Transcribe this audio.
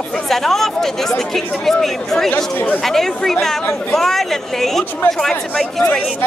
And after this, the kingdom is being preached, and every man will violently try to make his way into.